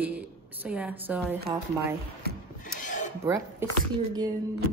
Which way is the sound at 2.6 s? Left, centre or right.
Left.